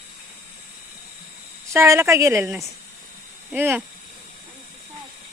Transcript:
शाळेला काय गेलेलं नाहीस? हे का?